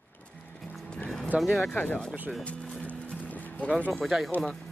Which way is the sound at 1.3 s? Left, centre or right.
Right.